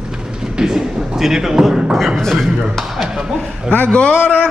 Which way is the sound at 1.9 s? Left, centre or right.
Centre.